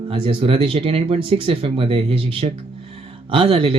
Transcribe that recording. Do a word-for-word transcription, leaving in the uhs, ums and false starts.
आज या सुराधीश eighty nine point six F एममध्ये हे शिक्षक आज आलेले.